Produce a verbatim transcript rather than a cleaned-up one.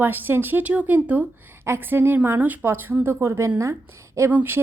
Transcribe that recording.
ভালোবাসছেন, সেটিও কিন্তু এক শ্রেণীর মানুষ পছন্দ করবেন না এবং সে।